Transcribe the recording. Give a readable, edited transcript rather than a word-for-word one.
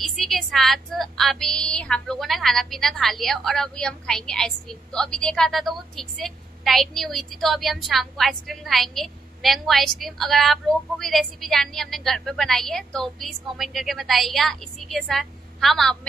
इसी के साथ अभी हम लोगों ने खाना पीना खा लिया और अभी हम खाएंगे आइसक्रीम। तो अभी देखा था तो वो ठीक से टाइट नहीं हुई थी, तो अभी हम शाम को आइसक्रीम खाएंगे, mango ice cream. अगर आप लोगों को भी रेसिपी जाननी है, हमने घर पे बनाई है, तो प्लीज कमेंट करके बताइएगा। इसी के साथ हम आप में।